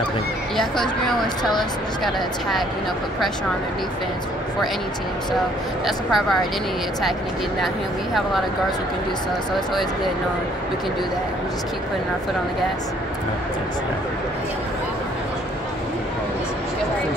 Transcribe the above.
Happening. Yeah, Coach Green always tell us we just got to attack, put pressure on their defense for any team. So that's a part of our identity, attacking and getting down here. We have a lot of guards who can do so, so it's always good knowing we can do that. We just keep putting our foot on the gas. Yeah, thanks. Yeah.